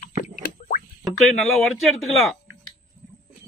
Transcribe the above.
முட்டையை நல்லா உடச்சி எடுத்துக்கலாம்.